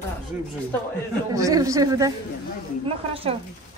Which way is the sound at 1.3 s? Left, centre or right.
Centre.